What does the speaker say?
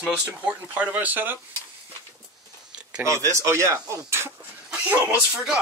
Most important part of our setup. Oh, this? Oh, yeah. Oh, I almost forgot.